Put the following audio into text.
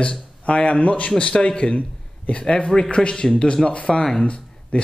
I am much mistaken if every Christian does not find